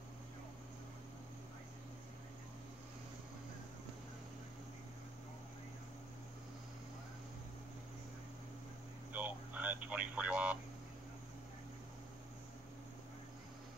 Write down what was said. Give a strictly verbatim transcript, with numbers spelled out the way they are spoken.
Go at twenty forty-one.